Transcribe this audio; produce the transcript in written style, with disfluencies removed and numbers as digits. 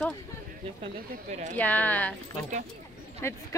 Go. Ya están desesperados. Yeah. Let's go. Let's go.